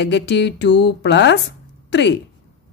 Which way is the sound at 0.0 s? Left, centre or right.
Left.